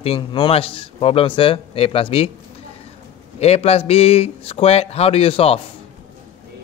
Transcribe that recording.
Think no much problem, sir. A plus B. A plus B squared, how do you solve?